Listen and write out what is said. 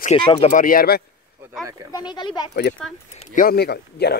És rakd a barrierbe. Oda nekem. De még a Liberty is van. Ja, még a... Gyere.